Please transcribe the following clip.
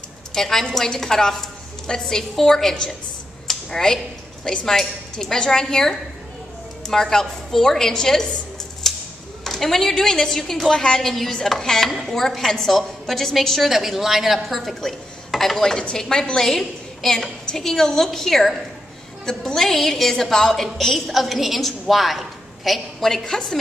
And I'm going to cut off, let's say, 4 inches. All right, place my tape measure on here, mark out 4 inches. And when you're doing this, you can go ahead and use a pen or a pencil, but just make sure that we line it up perfectly. I'm going to take my blade, and taking a look here, the blade is about an eighth of an inch wide, okay? When it cuts the